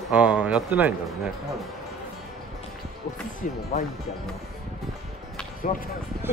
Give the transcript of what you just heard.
ああ、やってないんだろうね。お寿司も毎日あります。